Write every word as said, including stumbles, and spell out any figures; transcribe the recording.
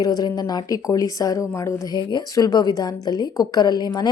ಇರೋದ್ರಿಂದ ನಾಟಿ ಕೋಳಿ ಸಾರು ಮಾಡುವುದು ಹೇಗೆ ಸುಲಭ ವಿಧಾನದಲ್ಲಿ ಕುಕ್ಕರಲ್ಲಿ ಮನೆ.